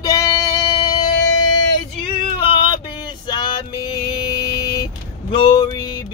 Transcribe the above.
Days you are beside me. Glory.